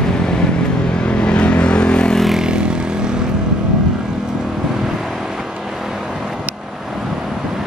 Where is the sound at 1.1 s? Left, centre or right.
Left.